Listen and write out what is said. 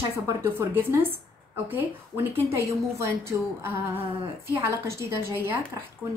شايفه برضه forgiveness، okay، وانك انت you move into في علاقة جديدة جاياك راح تكون.